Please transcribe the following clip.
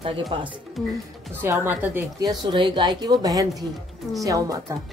के पास। तो स्याऊ माता देखती है, सुरही गाय की वो बहन थी स्याऊ माता।